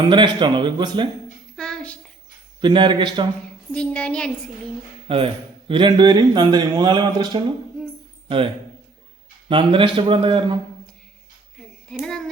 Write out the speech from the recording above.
നന്ദനെ ഇഷ്ടമാണോ ബിഗ് ബോസിലെ? ആ, ഇഷ്ടം. പിന്നെ ആരൊക്കെ ഇഷ്ടം? ജിന്റോനി, അൻസിബിനി. അതെ, ഇവർ രണ്ടുപേരും നന്ദനി, മൂന്നാളെ മാത്രമേ ഇഷ്ടമുള്ളൂ? അതെ. നന്ദനെ ഇഷ്ടപ്പെടാൻ എന്താ കാരണം? നന്ദന.